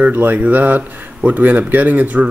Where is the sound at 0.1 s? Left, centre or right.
Right.